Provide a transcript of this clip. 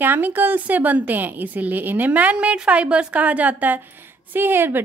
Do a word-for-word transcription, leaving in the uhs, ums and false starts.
Chemical से बनते हैं, इसीलिए इन्हें man made fibres कहा जाता है। सी here.